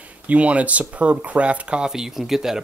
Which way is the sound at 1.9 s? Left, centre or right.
Centre.